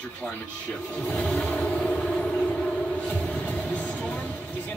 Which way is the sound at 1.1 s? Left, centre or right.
Centre.